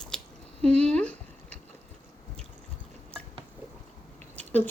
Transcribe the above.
ลูก